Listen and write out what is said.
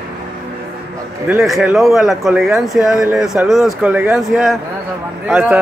Dile hello a la colegancia, dile saludos, colegancia. Hasta.